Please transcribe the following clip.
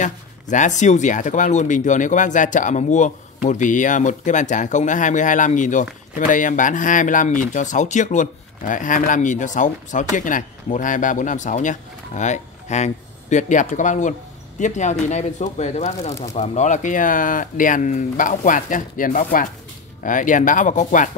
Giá siêu rẻ cho các bác luôn. Bình thường nếu các bác ra chợ mà mua một vỉ một cái bàn chải không đã 20 25 nghìn rồi. Thế mà đây em bán 25 nghìn cho 6 chiếc luôn. Đấy, 25 nghìn cho 6 chiếc như này, 1 2 3 4 5 6 nhá. Đấy, hàng tuyệt đẹp cho các bác luôn. Tiếp theo thì nay bên shop về cho bác cái dòng sản phẩm đó là cái đèn bão quạt nhá, đèn bão quạt. Đấy, đèn bão và có quạt.